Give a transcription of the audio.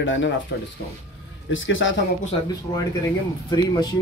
INR after discount. इसके साथ हम आपको सर्विस प्रोवाइड करेंगे, फ्री मशीन।